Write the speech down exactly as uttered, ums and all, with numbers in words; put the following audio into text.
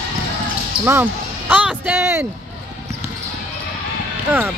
Come on. Austin! Uh,